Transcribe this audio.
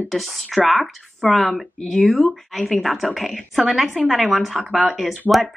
Distract from you, I think that's okay. So the next thing that I want to talk about is what